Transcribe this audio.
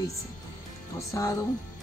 Dice rosado.